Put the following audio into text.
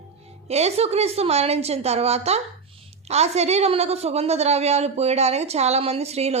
యేసుక్రీస్తు మరణించిన తర్వాత ఆ శరీరమునకు సుగంధ ద్రవ్యాలు పూయడానికి చాలామంది స్త్రీలు.